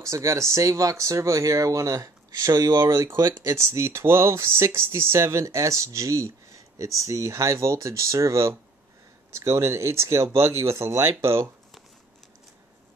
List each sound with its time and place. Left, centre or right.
0.0 s speech: right
2.9 s speech: right
3.2 s speech: right
3.5 s speech: right